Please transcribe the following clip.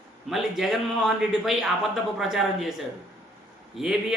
మళ్ళీ జగన్మోహన్ రెడ్డిపై అబద్ధపు ప్రచారం చేశాడు. ఏబిఆర్.